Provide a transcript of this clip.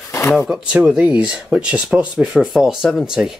Now I've got two of these, which are supposed to be for a 470.